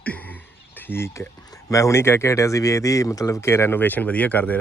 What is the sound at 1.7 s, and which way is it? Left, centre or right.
Speech, centre.